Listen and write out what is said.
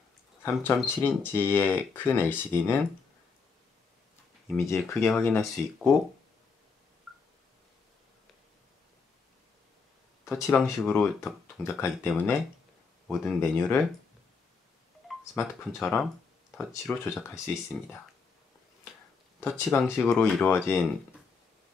3.7인치의 큰 LCD는 이미지를 크게 확인할 수 있고 터치 방식으로 동작하기 때문에 모든 메뉴를 스마트폰처럼 터치로 조작할 수 있습니다. 터치 방식으로 이루어진